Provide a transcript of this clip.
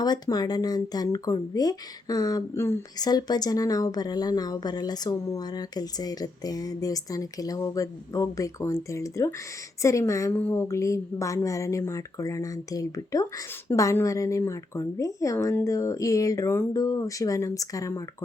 ಅವತ್ತು ಮಾಡೋಣ ಅಂತ ಅಂದ್ಕೊಂಡ್ವಿ. ಸ್ವಲ್ಪ ಜನ ನಾವು ಬರಲ್ಲ, ನಾವು ಬರಲ್ಲ, ಸೋಮವಾರ ಕೆಲಸ ಇರುತ್ತೆ, ದೇವಸ್ಥಾನಕ್ಕೆಲ್ಲ ಹೋಗಬೇಕು ಅಂತ ಹೇಳಿದ್ರು. ಸರಿ ಮ್ಯಾಮ್ ಹೋಗಲಿ, ಭಾನುವಾರನೇ ಮಾಡ್ಕೊಳ್ಳೋಣ ಅಂತ ಹೇಳ್ಬಿಟ್ಟು ಭಾನುವಾರನೇ ಮಾಡ್ಕೊಂಡ್ವಿ. ಒಂದು 7 ರೌಂಡು ಶಿವ ನಮಸ್ಕಾರ ಮಾಡ್ಕೊಂಡು.